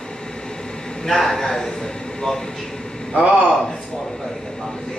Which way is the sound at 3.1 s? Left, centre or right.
Right.